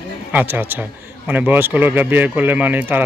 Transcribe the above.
আচ্ছা আচ্ছা, মানে বয়স্ক লোকরা বিয়ে করলে মানে তারা